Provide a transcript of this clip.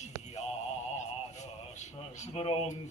Si ara s'esbronca.